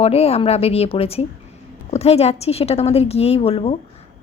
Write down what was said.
পরে আমরা বেরিয়ে পড়েছি। কোথায় যাচ্ছি সেটা তোমাদের গিয়েই বলবো।